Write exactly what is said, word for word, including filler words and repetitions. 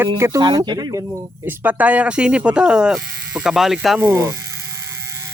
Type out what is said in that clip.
Ketu. Ispat tayo kasi ini puta pagkabalik tamo.